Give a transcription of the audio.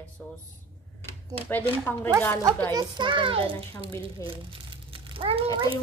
Pesos. Pwedeng pang regalo, guys. Maganda na siyang bilhin. Mommy, Ito yung